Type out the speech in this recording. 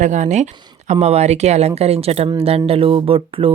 అమ్మవారికి అలంకరించటం, దండలు, బొట్లు.